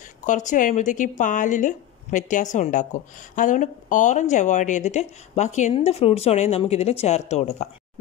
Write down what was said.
കുറച്ച് കഴിയുമ്പോഴത്തേക്ക് ഈ പാലിൽ വ്യത്യാസം ഉണ്ടാക്കും. അതുകൊണ്ട് ഓറഞ്ച് അവോയ്ഡ് ചെയ്തിട്ട് ബാക്കി എന്ത് ഫ്രൂട്ട്സ് വേണമെങ്കിലും നമുക്കിതിൽ ചേർത്ത് കൊടുക്കാം.